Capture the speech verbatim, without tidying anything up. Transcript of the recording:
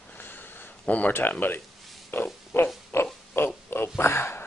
One more time, buddy. Oh, oh, oh, oh, oh.